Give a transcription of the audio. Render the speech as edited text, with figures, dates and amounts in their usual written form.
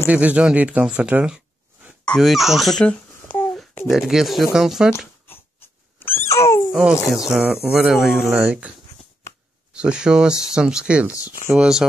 Babies don't eat comforter. You eat comforter? That gives you comfort? Okay, sir, whatever you like. So show us some skills. Show us how.